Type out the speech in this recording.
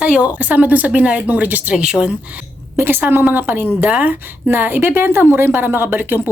Sa'yo, kasama dun sa binayad mong registration. May kasamang mga paninda na ibebenta mo rin para makabalik yung